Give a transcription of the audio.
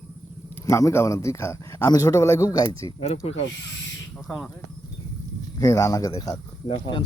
আমি খাবো না, তুই খা। আমি ছোটবেলায় খুব খাইছি। খাও। খাও না। রানাকে দেখা।